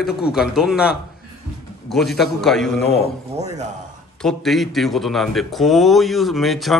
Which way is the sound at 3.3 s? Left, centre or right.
Centre.